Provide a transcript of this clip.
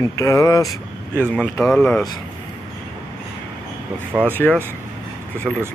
Pintadas y esmaltadas las fascias. Este es el resultado.